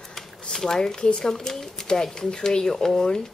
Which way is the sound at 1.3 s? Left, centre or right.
Centre.